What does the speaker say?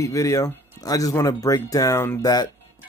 Video. I just want to break down that.